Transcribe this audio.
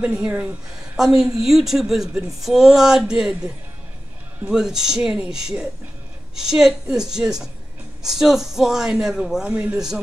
Been hearing, I mean, YouTube has been flooded with Shanny shit. Shit is just still flying everywhere. I mean, there's so